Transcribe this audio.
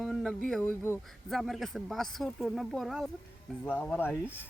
না বিয়ে হইব, জামার কাছে বা ছোট না বড়। আবার আইস।